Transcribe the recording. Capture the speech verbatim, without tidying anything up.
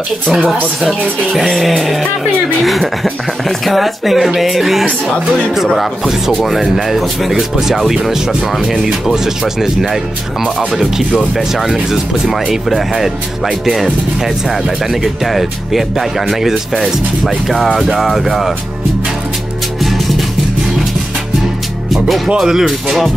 It's What fuck is that? Damn. Finger, baby. It's Cosfinger, baby. I thought you could. So what I pussy talk on that net. Niggas pussy, I leaving them stressing. I'm hearing these bullshit stressing his neck. I'm a up to keep your vest. Y'all niggas is pussy, my aim for the head. Like damn, head tap, like that nigga dead. Get back, y'all niggas is fast. Like God, God, God. I'll go part of the lyrics, but I'm.